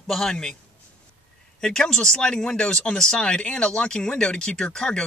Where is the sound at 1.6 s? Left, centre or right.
Centre.